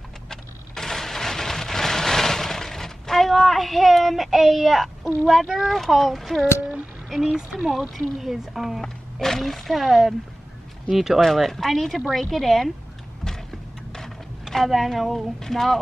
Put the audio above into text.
I got him a leather halter. It needs to mold to his own. It needs to... You need to oil it. I need to break it in. And then it'll not